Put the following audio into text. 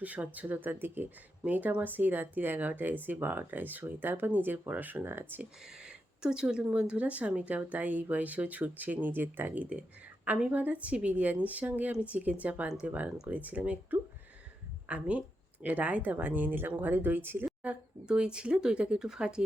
সচ্ছলতার দিকে। মেয়েটা আমার সেই রাত্রির 11টায় এসে 12টায় শোয়, তারপর নিজের পড়াশোনা আছে। তো চলুন বন্ধুরা, স্বামীটাও তাই এই বয়সেও ছুটছে নিজের তাগিদে। আমি বানাচ্ছি বিরিয়ানির সঙ্গে আমি চিকেন চাপ আনতে বারণ করেছিলাম, একটু আমি রায়তা বানিয়ে নিলাম। ঘরে দই ছিল, দইটাকে একটু ফাটিয়ে।